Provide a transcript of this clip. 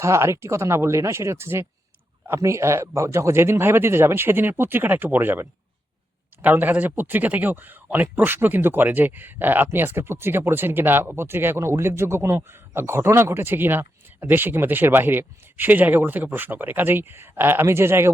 আরেকটি কথা না বললেই নয়, সেটা হচ্ছে যে আপনি যখন যেদিন ভাইবা দিতে যাবেন সেদিনের পত্রিকাটা একটু পড়ে যাবেন। কারণ দেখা যায় যে পত্রিকা থেকেও অনেক প্রশ্ন কিন্তু করে যে আপনি আজকে পত্রিকা পড়েছেন কিনা, পত্রিকায় কোনো উল্লেখযোগ্য কোনো ঘটনা ঘটেছে কিনা দেশে কিংবা দেশের বাহিরে, সেই জায়গাগুলো থেকে প্রশ্ন করে। কাজেই আমি যে জায়গা।